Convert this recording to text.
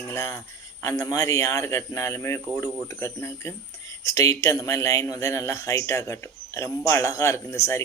அந்த மாதிரி யார் கட்டினாலுமே கோடு போட்டு கட்டினாக்கு ஸ்ட்ரெயிட்டாக அந்த மாதிரி லைன் வந்து நல்லா ஹைட்டாக கட்டும். ரொம்ப அழகாக இருக்குது இந்த சாரி.